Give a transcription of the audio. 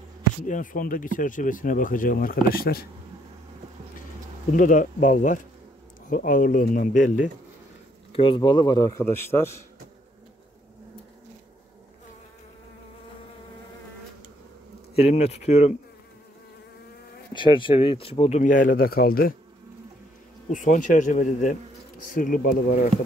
Şimdi en sondaki çerçevesine bakacağım arkadaşlar. Bunda da bal var. Ağırlığından belli. Göz balı var arkadaşlar. Elimle tutuyorum çerçeveyi. Tripodum yaylada kaldı. Bu son çerçevede de sırlı balı var arkadaşlar.